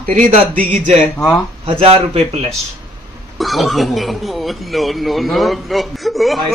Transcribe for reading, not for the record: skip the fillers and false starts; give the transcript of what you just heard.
तेरी दादी की जय। हाँ। 1000 रुपए plus. No, no, no, no.